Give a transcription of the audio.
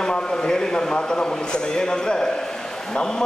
ಮಾತನ್ನು ಹೇಳಿ ನನ್ನ ಮಾತನ್ನು ಮುಗಿಸ್ತೇನೆ. ಏನಂದ್ರೆ ನಮ್ಮ